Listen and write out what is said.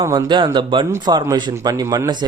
வந்து அந்த பன் ஃபார்மேஷன் பண்ணி மண்ணை.